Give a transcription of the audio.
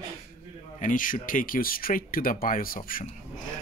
And it should take you straight to the BIOS option.